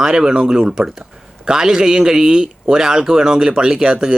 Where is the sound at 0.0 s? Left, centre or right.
Centre.